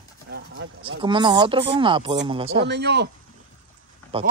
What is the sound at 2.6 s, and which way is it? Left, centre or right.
Speech, right.